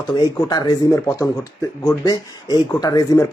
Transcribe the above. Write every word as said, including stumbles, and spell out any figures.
এই গোটা রেজিমের পতন ঘটতে ঘটবে, এই গোটা রেজিমের।